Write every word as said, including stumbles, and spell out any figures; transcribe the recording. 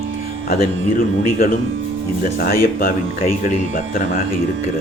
அதன் இரு நுனிகளும் இந்த சாய்பாபாவின் கைகளில் பத்திரமாக இருக்கிறது.